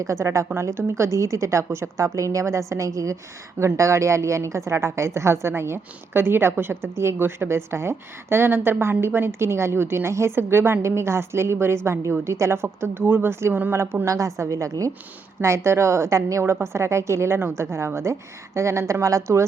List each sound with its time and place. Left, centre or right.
0.0 s a woman's voice: right